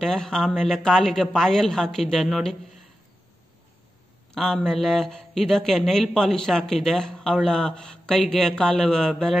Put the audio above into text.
ಆಮೇಲೆ ಕಾಲಿಗೆ ಪಾಯಲ್ ಹಾಕಿದ್ದೆ ನೋಡಿ. ಆಮೇಲೆ ಇದಕ್ಕೆ ನೈಲ್ ಪಾಲಿಶ್ ಹಾಕಿದೆ ಅವಳ ಕೈಗೆ, ಕಾಲು ಬೆರಳು.